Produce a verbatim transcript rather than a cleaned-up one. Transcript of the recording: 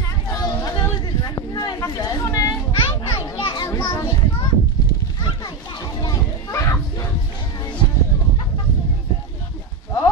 I nearly didn't recognise you then. I might get a lollipop. I might get a lollipop.